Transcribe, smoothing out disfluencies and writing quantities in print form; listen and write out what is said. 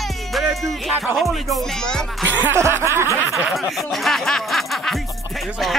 Man, that dude got the Holy Ghost, man.